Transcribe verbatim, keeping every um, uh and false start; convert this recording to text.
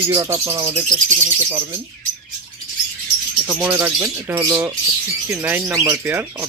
জোড়াটা আপনারা আমাদের কাছ থেকে নিতে পারবেন। এটা মনে রাখবেন, এটা হলো sixty nine number pair.